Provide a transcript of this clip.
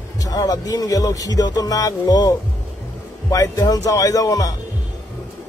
সারাটা দিন গেল, খিদেও তো নাগলো, বাড়িতে এখন যাওয়াই যাবো না।